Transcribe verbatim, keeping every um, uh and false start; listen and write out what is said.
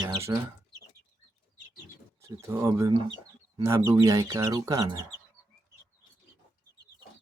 Jarze. Czy to obym nabył jajka arukany.